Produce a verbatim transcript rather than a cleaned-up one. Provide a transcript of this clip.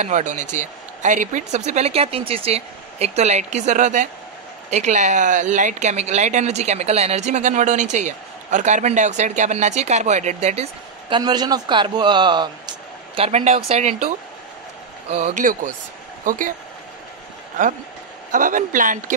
Convert होनी चाहिए। I repeat, सबसे पहले क्या तीन चीज़ चाहिए? एक तो लाइट की ज़रूरत है, एक light chemical light energy chemical energy में कन्वर्ट होनी चाहिए, और कार्बन डाइऑक्साइड क्या बनना चाहिए? Carbohydrate, that is conversion of carbo carbon dioxide into glucose. Okay, अब अब अपन प्लांट के।